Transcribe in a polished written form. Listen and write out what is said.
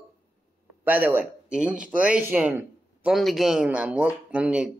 By the way, the inspiration from the game I'm working from the